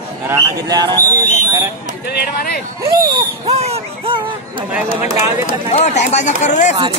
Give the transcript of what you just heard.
राणा कितले आ रहा? टाइमपास न करू रे.